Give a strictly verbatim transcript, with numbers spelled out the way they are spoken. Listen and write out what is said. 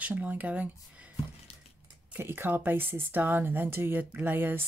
Line going. Get your card bases done and then do your layers.